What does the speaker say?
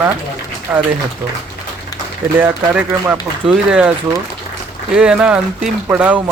આરે હતો. એટલે આ કાર્યક્રમ આપ જોઈ રહ્યા છો એ એના અંતિમ પડાવમાં.